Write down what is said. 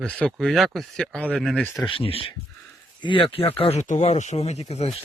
Високої якості, але не найстрашніші. І як я кажу товаришу, ми тільки зайшли.